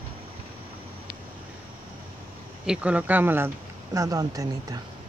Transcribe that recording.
Y colocamos las dos antenitas.